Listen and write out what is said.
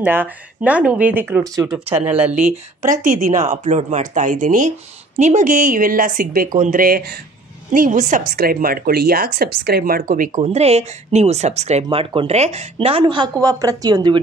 ನಾನು Vedic roots YouTube ಚಾನಲಲ್ಲಿ ಪ್ರತಿದಿನ ಅಪ್ಲೋಡ್ ಮಾಡ್ತಾ ಇದ್ದೀನಿ. ನಿಮಗೆ ಇವೆಲ್ಲ ಸಿಗಬೇಕು ಅಂದರೆ ನೀವು ಸಬ್ಸ್ಕ್ರೈಬ್ ಮಾಡ್ಕೊಳ್ಳಿ. ಯಾಕೆ ಸಬ್ಸ್ಕ್ರೈಬ್ ಮಾಡ್ಕೋಬೇಕು ಅಂದರೆ, ನೀವು ಸಬ್ಸ್ಕ್ರೈಬ್ ಮಾಡಿಕೊಂಡ್ರೆ ನಾನು ಹಾಕುವ ಪ್ರತಿಯೊಂದು.